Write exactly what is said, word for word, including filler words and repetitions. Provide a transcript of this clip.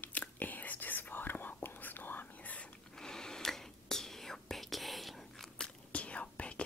Estes foram alguns nomes que eu peguei, que eu peguei.